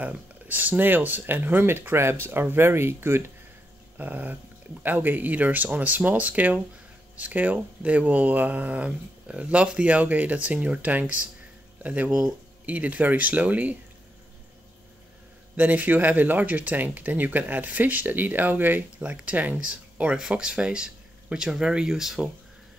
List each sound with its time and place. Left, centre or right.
0.0 s speech: right
4.0 s speech: right
15.5 s speech: right; by 22.3 s centre